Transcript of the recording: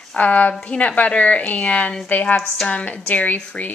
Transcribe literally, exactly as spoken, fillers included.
uh, peanut butter, and they have some dairy-free.